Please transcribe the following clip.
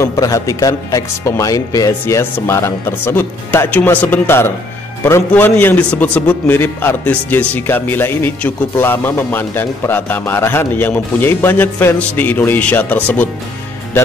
Memperhatikan ex pemain PSIS Semarang tersebut. Tak cuma sebentar, perempuan yang disebut-sebut mirip artis Jessica Mila ini cukup lama memandang Pratama Arhan yang mempunyai banyak fans di Indonesia tersebut. Dan